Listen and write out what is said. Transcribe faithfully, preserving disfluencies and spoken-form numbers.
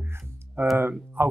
Äh, auch